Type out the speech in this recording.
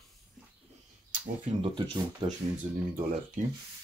Bo film dotyczył też między innymi dolewki.